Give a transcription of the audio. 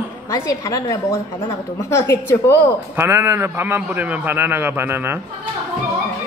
만식이 바나나를 먹어서 바나나가 도망가겠죠. 바나나는 밥만 뿌리면 바나나가 바나나.